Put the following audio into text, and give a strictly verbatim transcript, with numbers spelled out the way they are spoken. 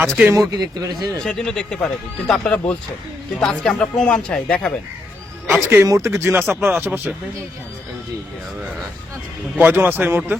আজকে এই মুহূর্তে কি দেখতে পেরেছিলেন? সেদিনও দেখতে পারেনি, কিন্তু আপনারা বলছেন, কিন্তু আজকে আমরা প্রমাণ চাই, দেখাবেন। আজকে এই মুহূর্তে কি জিন আছে আপনার আশেপাশে? জি, আমরা কয়জন আছে এই মুহূর্তে?